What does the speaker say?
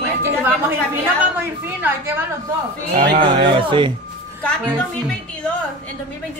Es que vamos a ir fino, vamos a ir fino, hay que van los dos. Sí. Ah, sí. Cambio 2022. En 2022.